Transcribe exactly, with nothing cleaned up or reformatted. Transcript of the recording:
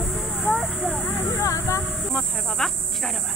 엄마 잘 봐봐. 기다려봐.